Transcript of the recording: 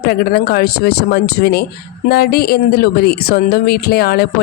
പ്രകടനം കാഴ്ചവെച്ച മഞ്ജുവിനെ നടി എന്നതിലുപരി സ്വന്തം വീട്ടിലെ ആളെ.